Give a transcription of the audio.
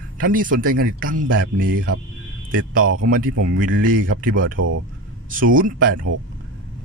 ท่านที่สนใจงานติดตั้งแบบนี้ครับ ติดต่อเข้ามาที่ผมวิลลี่ครับที่เบอร์โทร 086